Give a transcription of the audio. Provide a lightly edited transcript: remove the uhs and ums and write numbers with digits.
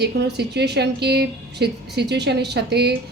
যে কোনো সিচুয়েশানের সাথে।